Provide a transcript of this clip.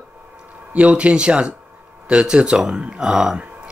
忧天下的这种。